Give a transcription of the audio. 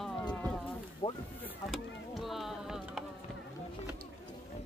멀리 쪽에 다 보여. 우와.